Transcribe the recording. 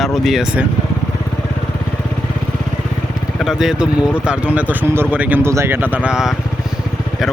আরও দিয়েছে। এটা যেহেতু মোড়, তার জন্য এত সুন্দর করে কিন্তু জায়গাটা তারা।